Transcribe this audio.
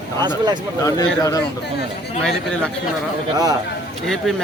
Mailipalli Lakshmanarao, AP.